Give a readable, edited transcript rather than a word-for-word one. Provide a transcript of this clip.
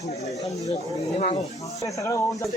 सगळं होऊन.